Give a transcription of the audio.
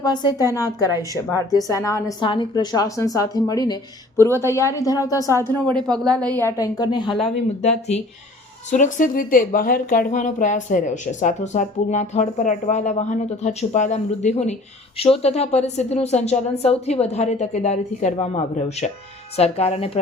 પાસે તૈનાત કરાઈ છે. ભારતીય સેના અને સ્થાનિક પ્રશાસન સાથે મળીને પૂર્વ તૈયારી ધરાવતા સાધનો વડે પગલાં લઈ આ ટેન્કરને હલાવી મુદ્દાથી સુરક્ષિત રીતે બહાર કાઢવાનો પ્રયાસ થઈ રહ્યો છે. સાથોસાથ પુલના થડ પર અટવાયેલા વાહનો તથા છુપાયેલા મૃતદેહોની શોધ તથા પરિસ્થિતિનું સંચાલન સૌથી વધારે તકેદારીથી કરવામાં આવી રહ્યું છે. સરકાર અને